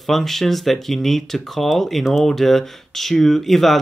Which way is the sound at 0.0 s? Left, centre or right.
Centre.